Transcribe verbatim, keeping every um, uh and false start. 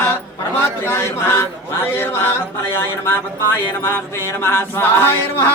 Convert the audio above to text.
పరమాత్మకాయ నమః, మాతే నమః, పద్మలయాయ నమః, పద్మాయ నమః, సుతే నమః, స్వాహాయ నమః.